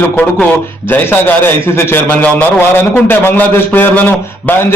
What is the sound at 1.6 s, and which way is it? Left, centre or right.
A man's voice, left.